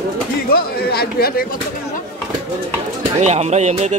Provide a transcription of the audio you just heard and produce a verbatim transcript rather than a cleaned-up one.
কি গো ওই আমরা এমনিতে।